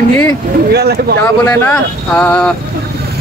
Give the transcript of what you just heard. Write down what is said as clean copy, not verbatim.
ही क्या बोला ना।